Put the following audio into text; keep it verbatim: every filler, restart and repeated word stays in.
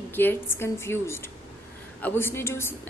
Gets confused. अब उसने जो।